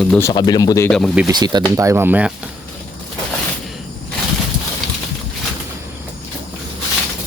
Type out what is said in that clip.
Doon sa kabilang bodega, magbibisita din tayo mamaya.